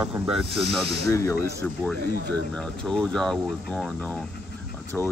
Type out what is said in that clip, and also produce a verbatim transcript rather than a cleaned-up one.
Welcome back to another video. It's your boy E J, man. I told y'all what was going on. I told